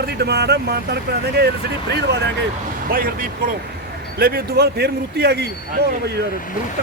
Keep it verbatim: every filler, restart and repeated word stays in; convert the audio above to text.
دی ڈیمانڈ آ، مان تان کرا دیں گے، ایل سی ڈی فری دوا دیاں گے بائی ہردیپ کولوں۔ لے وی اس توں بعد فیر ماروتی آ گئی۔ بہت بائی یار ماروتی۔